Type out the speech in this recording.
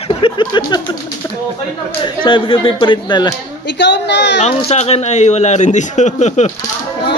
Sabi ko, piprint na lang. Ikaw na. Ang sa akin ay wala rin dito.